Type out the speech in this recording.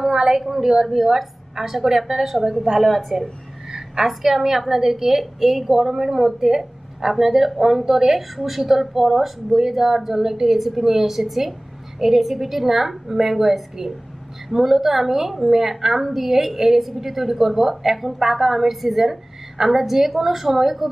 আলাইকুম dear viewers, আশা করি আপনারা সবাই খুব ভালো আছেন। আজকে আমি আপনাদেরকে এই গরমের মধ্যে আপনাদের অন্তরে সুশীতল পরশ বয়ে যাওয়ার জন্য একটি রেসিপি নিয়ে এসেছি। এই রেসিপিটির নাম mango ice cream. মূলত আমি আম দিয়েই এই রেসিপিটি তৈরি করব। এখন পাকা আমের সিজন, আমরা যে কোনো সময় খুব